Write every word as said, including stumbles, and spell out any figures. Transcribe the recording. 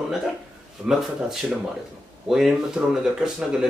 ነገር መክፈት አትችልም ማለት ነው። ወይ የምትለው ነገር ቅርስ ነገር።